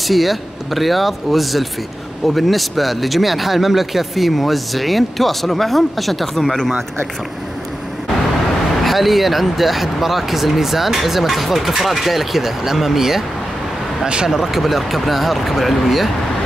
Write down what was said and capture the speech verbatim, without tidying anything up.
بالرياض والزلفي، وبالنسبة لجميع أنحاء المملكة في موزعين، تواصلوا معهم عشان تاخذون معلومات أكثر. حاليا عند أحد مراكز الميزان، زي ما تلاحظون الكفرات قايلة كذا الأمامية عشان الركبة اللي ركبناها، الركبة العلوية.